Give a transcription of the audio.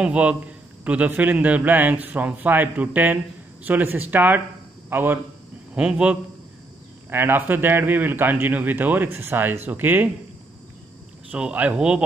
Homework to the fill in the blanks from 5 to 10. So let's start our homework, and after that we will continue with our exercise. Okay, so I hope.